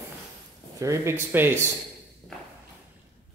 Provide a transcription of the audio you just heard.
Very big space.